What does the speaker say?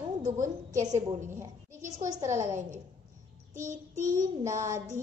दुगुन कैसे बोलनी है। देखिए इसको इस तरह लगाएंगे, ती ती ना धी।